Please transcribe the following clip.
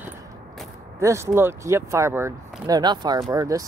This looked, yep, Firebird. No, not Firebird. This